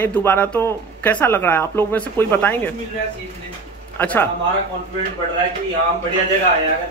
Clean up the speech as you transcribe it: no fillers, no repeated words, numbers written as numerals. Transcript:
दोबारा तो कैसा लग रहा है? आप लोग में से कोई बताएंगे? मिल रहा है सीखने। अच्छा, हमारा कॉन्फिडेंस बढ़ रहा है कि हम बढ़िया जगह आए हैं। अगर।